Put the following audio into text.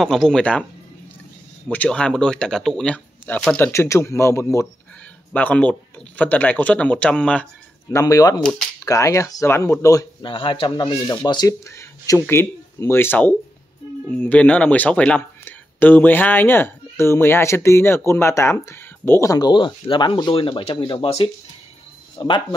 Hoặc là vuông 18, 1,2 triệu một đôi, tặng cả tụ nhé. Phân tần chuyên trung M11 3 con 1, phân tần này công suất là 150W một cái nhé, giá bán một đôi là 250.000 đồng bao ship. Trung kín 16, viên nữa là 16,5, từ 12 nhá, từ 12 cm nhá, côn 38, bố của thằng gấu rồi, giá bán một đôi là 700.000 đồng bao ship. Bát.